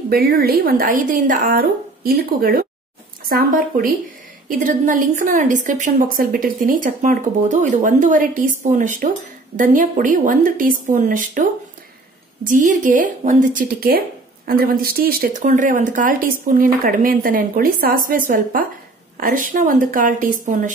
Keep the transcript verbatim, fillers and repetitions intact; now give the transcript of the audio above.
ಬೆಳ್ಳುಳ್ಳಿ ಒಂದು ಐದರಿಂದ ಆರು ಇಲುಕುಗಳು, ಸಾಂಬಾರ್ ಪುಡಿ. ಇದ್ರದ್ನ ಲಿಂಕ್ ನಾನು ಡಿಸ್ಕ್ರಿಪ್ಷನ್ ಬಾಕ್ಸ್ ಅಲ್ಲಿ ಬಿಟ್ಟಿರ್ತೀನಿ, ಚೆಕ್ ಮಾಡ್ಕೋಬಹುದು. ಇದು ಒಂದೂವರೆ ಟೀ ಸ್ಪೂನ್ ಅಷ್ಟು ಧನಿಯಾ ಪುಡಿ, ಒಂದು ಟೀ ಸ್ಪೂನ್ ಅಷ್ಟು ಜೀರಿಗೆ, ಒಂದು ಚಿಟಿಕೆ, ಅಂದ್ರೆ ಒಂದಿಷ್ಟೇ ಇಷ್ಟು ಎತ್ಕೊಂಡ್ರೆ ಒಂದು ಕಾಲ್ ಟೀ ಸ್ಪೂನ್ ಕಡಿಮೆ ಅಂತಾನೆ ಅನ್ಕೊಳ್ಳಿ. ಸಾಸಿವೆ ಸ್ವಲ್ಪ, ಅರಿಶಿನ ಒಂದು ಕಾಲ್ ಟೀ ಸ್ಪೂನ್.